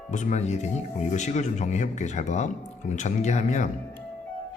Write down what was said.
무슨 말 이해되니? 그럼 이거 식을 좀 정리해 볼게. 잘 봐. 그러면 전개하면.